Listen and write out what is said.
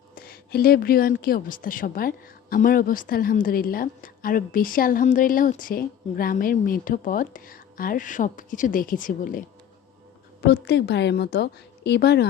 Hello everyone, কী অবস্থা সবার? আমার অবস্থা আলহামদুলিল্লাহ। আরও বেশি আলহামদুলিল্লাহ হচ্ছে গ্রামের মেঠো পথ আর সব কিছু দেখেছি বলে। প্রত্যেকবারের মতো এবারও।